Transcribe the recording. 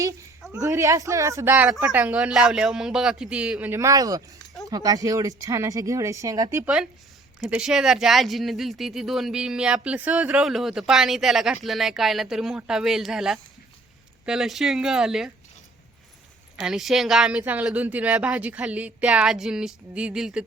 घरी असलं ना असं दारात पटांगण लावल्यावर मग बघा किती म्हणजे माळवं. हो का, असे एवढे छान अशा घेवड्या शेंगा. ती पण इथं शेजारच्या आजीने दिलती ती दोन बी. मी आपलं सहज रवलं होतं, पाणी त्याला घातलं नाही काय ना, तरी मोठा वेल झाला, त्याला शेंगा आल्या. आणि शेंगा आम्ही चांगलं 2-3 वेळा भाजी खाल्ली. त्या आजींनी दिल.